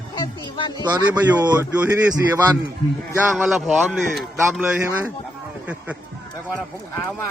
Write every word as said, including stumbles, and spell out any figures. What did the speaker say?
แค่สี่วันเอง ตอนนี้มาอยู่อยู่ที่นี่สี่วัน ย่างวันละผอมนี่ดำเลยใช่ไหม แต่ก่อนผมขาวมาก